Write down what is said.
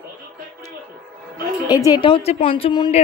এই যে এটা হচ্ছে পঞ্চমুণ্ডের।